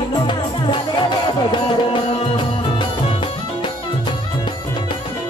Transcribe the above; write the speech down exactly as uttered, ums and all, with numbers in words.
ચાલે રે બજારમાં.